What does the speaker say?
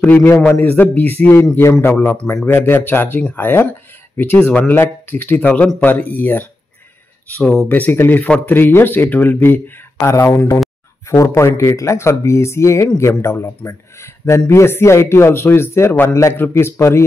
Premium one is the BCA in game development, where they are charging higher, which is 1,60,000 per year. So basically for 3 years it will be around 4.8 lakhs for BCA in game development. Then BScIT also is there, 1 lakh rupees per year.